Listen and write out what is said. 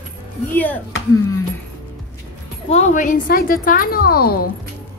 Yeah. Wow, we're inside the tunnel.